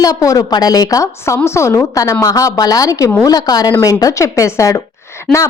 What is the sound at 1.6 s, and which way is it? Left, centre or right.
A woman's voice, left.